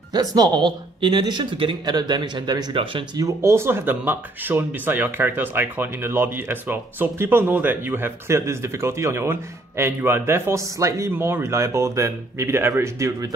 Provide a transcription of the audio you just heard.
That's not all. In addition to getting added damage and damage reductions, you will also have the mark shown beside your character's icon in the lobby as well. So people know that you have cleared this difficulty on your own, and you are therefore slightly more reliable than maybe the average dude with